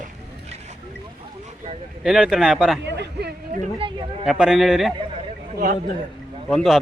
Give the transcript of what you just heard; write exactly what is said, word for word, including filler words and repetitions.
ಏನು ಹೇಳ್ತೀರಣ್ಣ ವ್ಯಾಪಾರ? ವ್ಯಾಪಾರ ಏನು ಹೇಳಿರಿ? ಒಂದು.